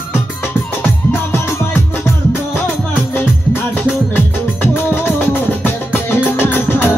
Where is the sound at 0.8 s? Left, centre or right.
Left.